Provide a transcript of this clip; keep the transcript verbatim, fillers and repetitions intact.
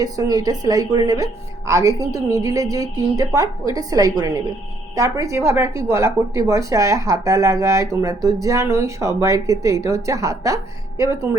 এর সঙ্গে এটা সেলাই করে নেবে। আগে কিন্তু মিডিলের যে ওই তিনটে পার্ট ওইটা সেলাই করে নেবে। তারপরে যেভাবে আর কি গলা পট্টি বসায়, হাতা লাগায়, তোমরা তো জানোই সবাইয়ের ক্ষেত্রে এটা হচ্ছে হাতা। এবার তোমরা।